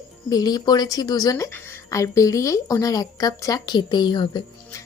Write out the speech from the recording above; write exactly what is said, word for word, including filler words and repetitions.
বেরিয়ে পড়েছি দুজনে, আর বেরিয়েই ওনার এক কাপ চা খেতেই হবে।